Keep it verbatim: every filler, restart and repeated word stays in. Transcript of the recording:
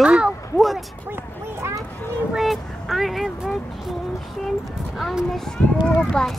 Oh, What? We, we, we actually went on a vacation on the school bus.